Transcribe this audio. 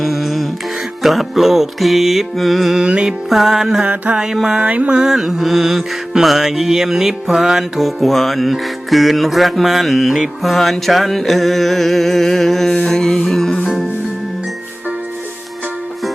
กลับโลกทิพย์นิพพานหทัยหมายมั่น มาเยี่ยมนิพพานทุกวัน คืนรักมั่นนิพพานฉันเอ่ย